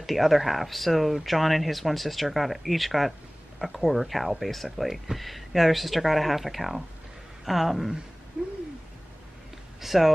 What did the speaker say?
The other half. So John and his one sister each got a quarter cow, basically. The other sister got a half a cow. So.